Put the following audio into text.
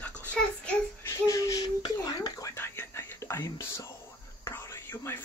Knuckles. Cause, can we get out? Be quiet, be quiet. Not yet, not yet. I am so proud of you, my